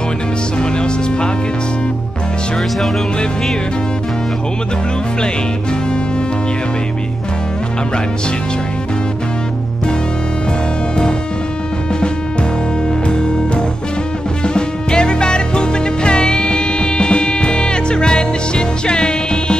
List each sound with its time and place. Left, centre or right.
0.6 s music: left
13.1 s music: left